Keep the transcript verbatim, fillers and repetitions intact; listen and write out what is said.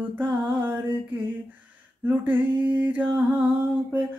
तार की, लुटी जहाँ पे।